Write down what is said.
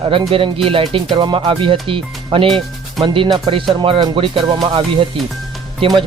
રંગબેરંગી લાઇટિંગ કરવામાં આવી હતી અને મંદિરના પરિસરમાં રંગોળી કરવામાં આવી હતી. તેમજ